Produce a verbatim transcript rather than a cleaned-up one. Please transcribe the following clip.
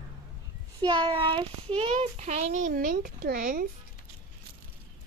Here are a few tiny mint plants.